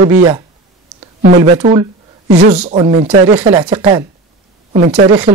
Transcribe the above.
المغربية. أم البتول جزء من تاريخ الاعتقال ومن تاريخ.